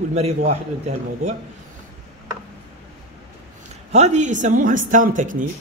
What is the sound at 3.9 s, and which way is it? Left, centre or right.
Speech, right.